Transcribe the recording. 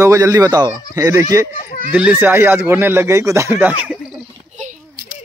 तो जल्दी बताओ। ये देखिए दिल्ली से आई, आज गोड़ने लग गई कुदाल उठा के।